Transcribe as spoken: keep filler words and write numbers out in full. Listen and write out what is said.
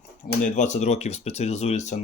Вони двадцять років спеціалізуються.